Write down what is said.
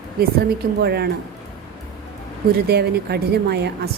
വിശ്രമിക്കുമ്പോഴാണ് ഗുരുദേവന് കഠിനമായ.